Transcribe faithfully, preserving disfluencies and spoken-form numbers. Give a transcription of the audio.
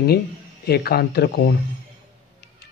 एकांतर कोण।